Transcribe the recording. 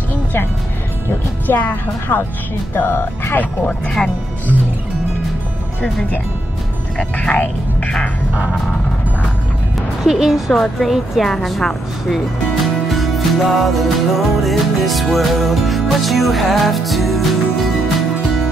印讲有一家很好吃的泰国餐厅，是这间，这个开卡。 Key In 说这一家很好吃。 Feel all alone in this world, but you have to.